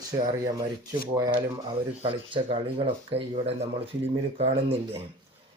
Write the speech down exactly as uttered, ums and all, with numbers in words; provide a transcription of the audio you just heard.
അറിയാം. മരിച്ചു പോയാലും അവർ കളിച്ച കളികളൊക്കെ ഇവിടെ നമ്മൾ ഫിലിമിൽ കാണുന്നില്ലേ?